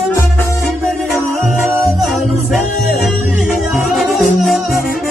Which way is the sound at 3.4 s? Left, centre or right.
Centre.